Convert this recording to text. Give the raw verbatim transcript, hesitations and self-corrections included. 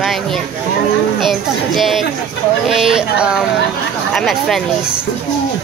Ryan here, and today, hey, um, I'm at Friendly's.